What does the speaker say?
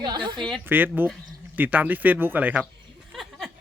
Facebook ติดตามที่ Facebook อะไรครับ?